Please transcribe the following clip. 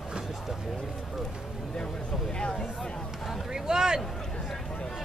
Just to move her. 3-1.